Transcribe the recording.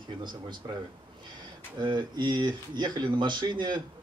На самой справе. І ехалі на машыне.